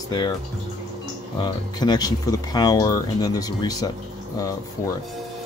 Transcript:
There, connection for the power, and then there's a reset for it.